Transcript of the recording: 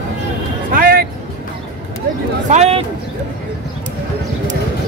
60 60।